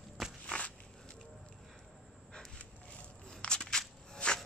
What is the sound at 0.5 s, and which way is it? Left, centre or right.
Walk, left.